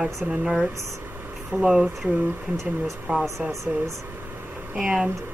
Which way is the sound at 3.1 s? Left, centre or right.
Right.